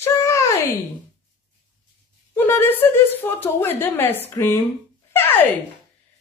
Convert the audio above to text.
Chai! Una dey see this photo wey dey my screen? Hey!